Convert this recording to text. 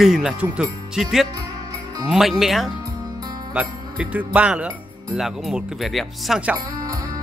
Kỳ là trung thực, chi tiết, mạnh mẽ. Và cái thứ ba nữa là có một cái vẻ đẹp sang trọng.